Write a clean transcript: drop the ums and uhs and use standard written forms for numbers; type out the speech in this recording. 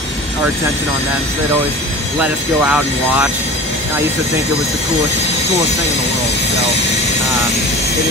Our attention on them, so they'd always let us go out and watch. And I used to think it was the coolest thing in the world. So it